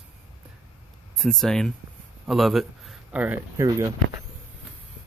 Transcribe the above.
It's insane. I love it. Alright, here we go.